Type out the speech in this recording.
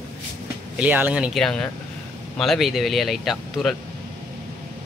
வெளியே ஆளுங்க நிற்கிறாங்க. மழை பெய்யுது வெளியே லைட்டாக தூறல்.